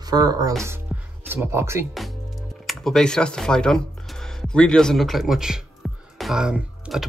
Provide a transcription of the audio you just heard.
Fur or else some epoxy. But basically that's the fly done. Really doesn't look like much at the